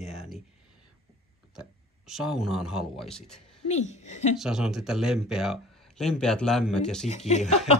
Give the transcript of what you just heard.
Niin, että saunaan haluaisit. Niin. Sä sanot, että lempeät lämmöt ja sikiö.